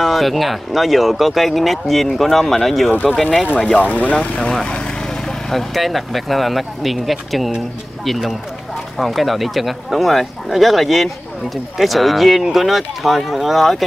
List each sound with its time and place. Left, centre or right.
0.0 s speech: centre
2.9 s speech: left
5.5 s speech: centre